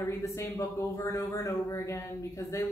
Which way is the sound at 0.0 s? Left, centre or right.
Left.